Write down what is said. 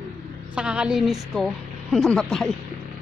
Sa kakalinis ko, namatay.